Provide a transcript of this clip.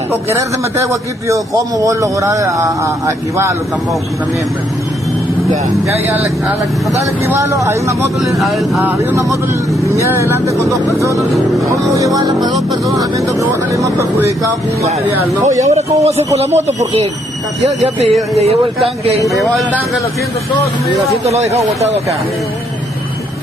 Por quererse meter huequito, yo cómo voy a lograr a esquivarlo tampoco, también, pues. Ya al pasar esquivarlo, hay una moto, había una moto línea adelante con dos personas. ¿Cómo voy a llevarla para dos personas sabiendo que voy a salir más perjudicado con un material, no? Oye, ¿ahora cómo va a ser con la moto? Porque ya te llevó el tanque. Me llevó el tanque, el asiento, todo. El asiento lo ha dejado botado acá. Sí.